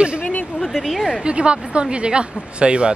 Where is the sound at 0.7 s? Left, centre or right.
Centre.